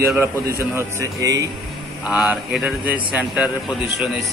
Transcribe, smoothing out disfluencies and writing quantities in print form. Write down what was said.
Position হচ্ছে এই, আর এটার যে সেন্টারের পজিশন, এই।